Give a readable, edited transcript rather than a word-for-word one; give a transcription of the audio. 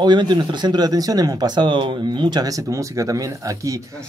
Obviamente en nuestro centro de atención hemos pasado muchas veces tu música también aquí.